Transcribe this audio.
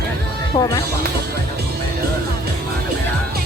พอไหม